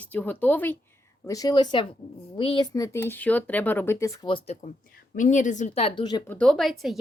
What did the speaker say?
Готовий. Лишилося вияснити, що треба робити з хвостиком. Мені результат дуже подобається.